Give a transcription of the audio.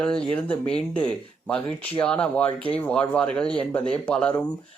இருந்து மீண்டு மகிழ்ச்சியான வாழ்க்கை வாழ்வார்கள் என்பதே பலரும்.